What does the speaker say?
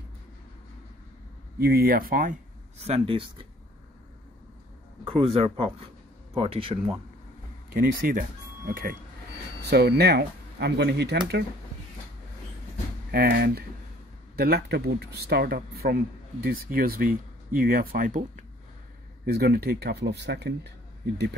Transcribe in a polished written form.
UEFI SanDisk Cruzer Pop partition 1. Can you see that? Okay, so now I'm going to hit enter and the laptop would start up from this USB UEFI boot. It's going to take a couple of seconds. It depends.